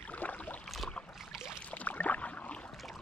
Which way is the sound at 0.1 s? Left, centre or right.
Left.